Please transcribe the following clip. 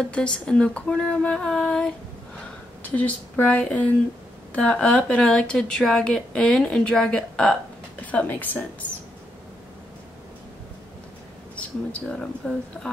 Put this in the corner of my eye to just brighten that up, and I like to drag it in and drag it up, if that makes sense. So I'm gonna do that on both